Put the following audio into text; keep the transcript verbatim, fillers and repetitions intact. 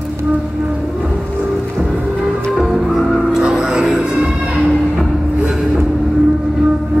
Call it how it is. Yeah.